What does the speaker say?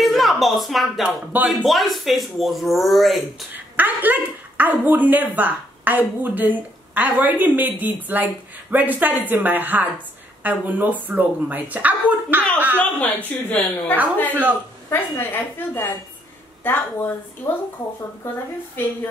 It's not about SmackDown. But the boy's face was red. I would never. I wouldn't. I've already made it, like, registered it in my heart. I will not flog my child. I would. No, flog my children. I won't flog. Personally, I feel that it wasn't called for because I feel failure.